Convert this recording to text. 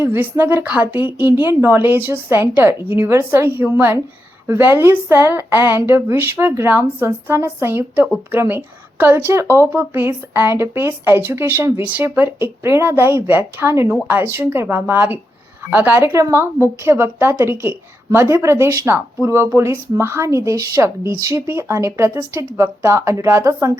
વિસનગર ખાતે Indian Knowledge Centre, Universal Human Value Cell and Vishwagram સંસ્થાના સંયુક્ત ઉપક્રમે "Culture of Peace and Peace Education" વિષય પર એક પ્રેરણાદાયી વ્યાખ્યાનનું આયોજન કરવામાં આવ્યું. આ કાર્યક્રમમાં મુખ્ય વક્તા તરીકે મધ્યપ્રદેશના પૂર્વ પોલીસ મહાનિદેશક, ડીજીપી અને પ્રતિષ્ઠિત વક્તા અનુરાધા શંકર.